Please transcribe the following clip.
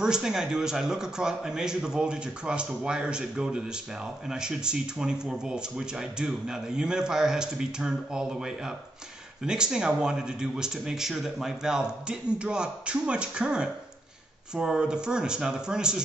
First thing I do is I look across, I measure the voltage across the wires that go to this valve, and I should see 24 volts, which I do. Now the humidifier has to be turned all the way up. The next thing I wanted to do was to make sure that my valve didn't draw too much current for the furnace. Now the furnace is